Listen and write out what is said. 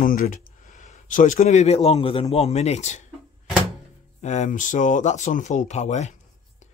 100. So it's going to be a bit longer than 1 minute. So that's on full power.